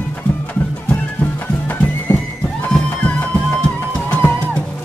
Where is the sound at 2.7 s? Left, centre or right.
Centre.